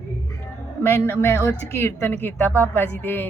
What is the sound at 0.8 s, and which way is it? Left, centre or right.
A woman's voice, left.